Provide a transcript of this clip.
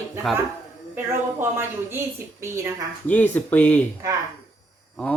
นะคะ เป็นรปภมาอยู่ 20 ปีนะคะ 20 ปี ค่ะ อ๋อ